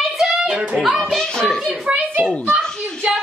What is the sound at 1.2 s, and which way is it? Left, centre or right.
Speech, centre.